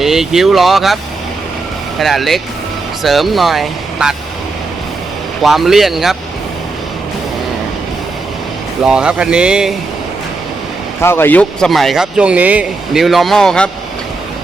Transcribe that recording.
มีคิ้วล้อครับ ขนาดเล็กเสริมหน่อยตัดความเลี่ยนครับ หล่อครับคันนี้ เข้ากับยุคสมัยครับช่วงนี้ New Normal ครับ